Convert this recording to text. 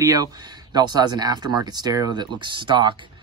It also has an aftermarket stereo that looks stock.